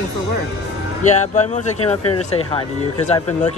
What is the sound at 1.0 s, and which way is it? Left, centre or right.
Speech, left.